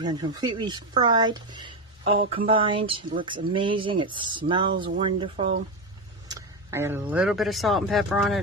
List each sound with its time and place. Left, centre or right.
0.0 s speech: centre